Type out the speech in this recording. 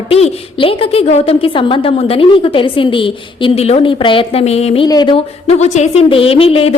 లేఖకి గౌతమ్కి సంబంధం ఉందని నీకు తెలిసింది. ఇందులో నీ ప్రయత్నం ఏమీ లేదు, నువ్వు చేసిందేమీ లేదు.